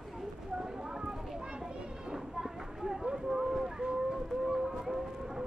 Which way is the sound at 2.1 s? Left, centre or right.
Centre.